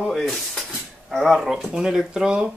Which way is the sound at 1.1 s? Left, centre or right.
Centre.